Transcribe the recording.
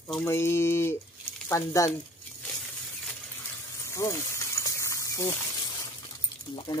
O may pandan. Oh. Oh. Laki na.